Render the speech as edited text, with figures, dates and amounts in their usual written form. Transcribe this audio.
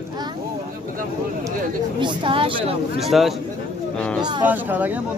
28. 28. 25 кардагем.